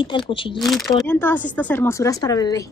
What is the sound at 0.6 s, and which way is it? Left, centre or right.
Speech, centre.